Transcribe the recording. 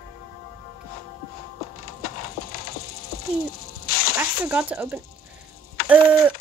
I forgot to open.